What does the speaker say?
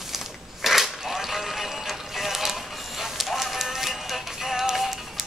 Farmer in the dell, the farmer in the dell.